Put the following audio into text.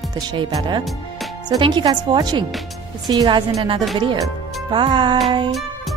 the shea butter. So thank you guys for watching. See you guys in another video. Bye.